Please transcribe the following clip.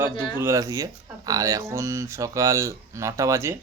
সব দুপুরবেলা থেকে, আর এখন সকাল 9টা বাজে।